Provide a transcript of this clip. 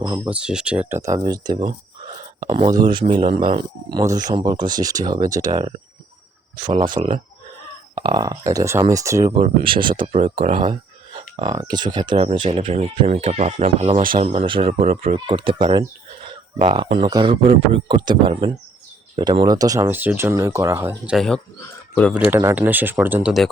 মহব্বত সৃষ্টির একটা তাবিজ দেব। মধুর মিলন বা মধুর সম্পর্ক সৃষ্টি হবে যেটার ফলাফলে। এটা স্বামী স্ত্রীর উপর বিশেষত প্রয়োগ করা হয়। কিছু ক্ষেত্রে আপনি চাইলে প্রেমিক প্রেমিকা বা আপনার ভালোবাসার মানুষের উপরও প্রয়োগ করতে পারেন বা অন্য কারোর উপরে প্রয়োগ করতে পারবেন। এটা মূলত স্বামী স্ত্রীর জন্যই করা হয়। যাই হোক, পুরো ভিডিওটা না টেনে শেষ পর্যন্ত দেখুন।